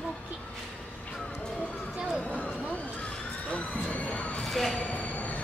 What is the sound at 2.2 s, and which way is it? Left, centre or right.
Vehicle, left.